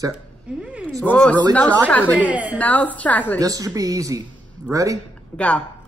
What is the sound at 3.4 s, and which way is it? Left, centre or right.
Speech, right.